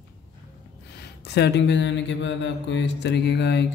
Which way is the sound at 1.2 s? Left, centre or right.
Left.